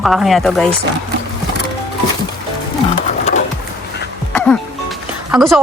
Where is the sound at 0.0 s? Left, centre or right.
Centre.